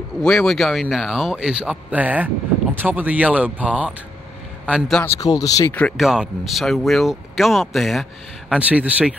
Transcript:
Where we're going now is up there on top of the yellow part, and that's called the Secret Garden. So we'll go up there and see the Secret.